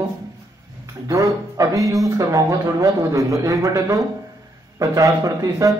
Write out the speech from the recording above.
जो अभी यूज करवाऊंगा थोड़ी बहुत वो देख लो। 1/2 50%।